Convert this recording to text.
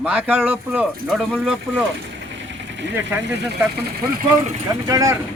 మోకాళ్ళ నొప్పులు, నడుముల నొప్పులు, ఇది టెన్షన్ తక్కువ, ఫుల్ పవర్ కనుకడారు.